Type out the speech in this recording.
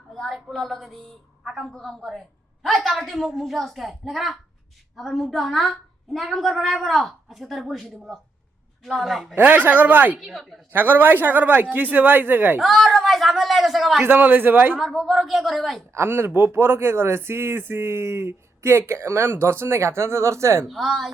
ওই যে আরেক পোলার লগে দি আকাম কুকাম করে। হ্যাঁ, তারপর তুই মুখ মুখ আজকে এনে খারা, আবার মুখ দাও না, এনে আকাম করবা না পড়ো, আজকে তোর পুলিশে দিব। ল ল ল। এই সাগর ভাই, সাগর ভাই, সাগর ভাই, কিসে ভাই জায়গায়? আরে ভাই, ঝামেলা হয়ে গেছে গো ভাই। কি জামাল হয়েছে ভাই? আমার বউ বড় কি করে ভাই? আপনার বউ পরকে করে? C C, K madam ধরছেন নাকি? হাতে হাতে ধরছেন? হ্যাঁ।